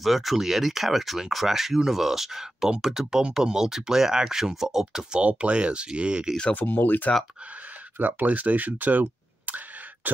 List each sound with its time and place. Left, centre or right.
0.0 s speech: centre
5.2 s speech: right
6.6 s speech: left
8.0 s speech: right
10.0 s throat clearing: right